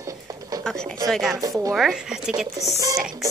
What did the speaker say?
Okay, so I got a 4. I have to get the 6.